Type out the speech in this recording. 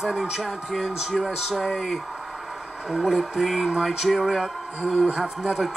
Defending champions USA, or will it be Nigeria, who have never